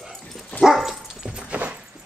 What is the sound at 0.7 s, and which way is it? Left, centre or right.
Dog, centre.